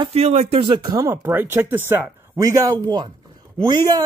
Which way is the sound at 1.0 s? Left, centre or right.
Right.